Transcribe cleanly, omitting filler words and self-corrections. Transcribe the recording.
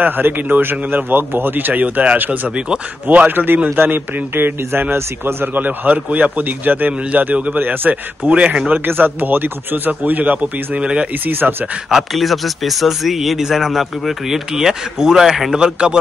हर एक Indo western के अंदर वर्क बहुत ही चाहिए होता है आजकल सभी को, वो आजकल नहीं मिलता नहीं। Printed designer sequence work वाले हर कोई आपको दिख जाते हैं, मिल जाते होंगे, पर ऐसे पूरे हैंडवर्क के साथ बहुत ही खूबसूरत सा कोई जगह आपको पीस नहीं मिलेगा। इसी हिसाब से आपके लिए सबसे स्पेशल सी ये डिजाइन हमने आपके ऊपर क्रिएट की है। पूरा हैंडवर्क का पूरा।